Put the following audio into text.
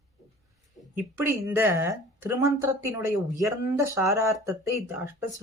இப்படி இந்த திருமந்திரத்தினுடைய உயர்ந்த சாரார்த்தத்தை அஷ்ட